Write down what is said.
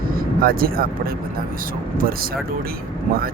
આજે આપણે બનાવીશું પરસાડોળી.